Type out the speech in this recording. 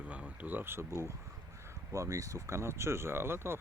Tu zawsze była miejscówka na czyże, ale to